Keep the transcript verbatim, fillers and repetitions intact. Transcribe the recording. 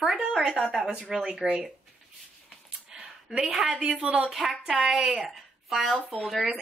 For a dollar, I thought that was really great. They had these little cacti file folders,